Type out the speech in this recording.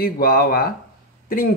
Igual a 30.